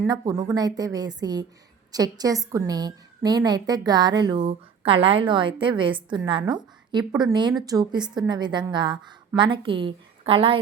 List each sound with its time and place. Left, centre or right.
0.0 s a woman's voice: centre